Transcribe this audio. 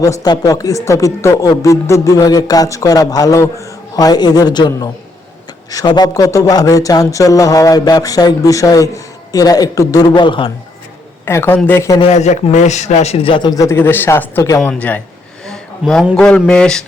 ব্যবস্থাপক, স্থাপত্য ও বিদ্যুৎ বিভাগে কাজ করা ভালো হয় এদের জন্য। স্বভাবগতভাবে চাঞ্চল্য হওয়ায় ব্যবসায়িক বিষয়ে এরা একটু দুর্বল হন। এখন দেখে নেওয়া যাক মেষ রাশির জাতক জাতিকাদের স্বাস্থ্য কেমন যায়। মঙ্গল মেষ।